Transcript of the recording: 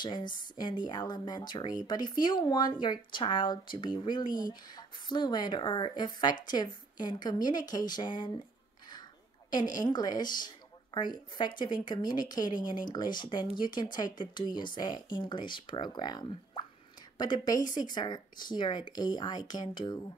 In the elementary. But if you want your child to be really fluent or effective in communication in English, or effective in communicating in English, then you can take the Duyuse English program. But the basics are here at AI Can Do.